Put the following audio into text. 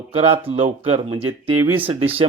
लवकरात लवकर म्हणजे 23 डिसेंबर.